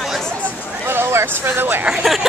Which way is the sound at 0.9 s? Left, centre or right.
Right.